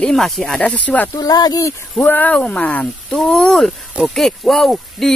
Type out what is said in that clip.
Masih ada sesuatu lagi. Wow, mantul. Oke, wow, di